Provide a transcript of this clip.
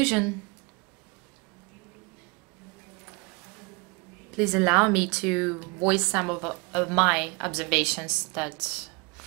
Please allow me to voice some of my observations that